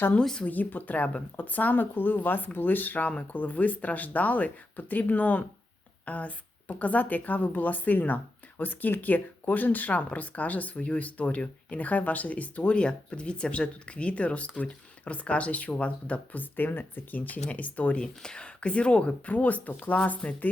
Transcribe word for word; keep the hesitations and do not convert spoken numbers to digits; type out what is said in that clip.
Шануй свої потреби. От саме коли у вас були шрами, коли ви страждали, потрібно е, показати, яка ви була сильна, оскільки кожен шрам розкаже свою історію. І нехай ваша історія, подивіться, вже тут квіти ростуть, розкаже, що у вас буде позитивне закінчення історії. Козіроги, просто класний.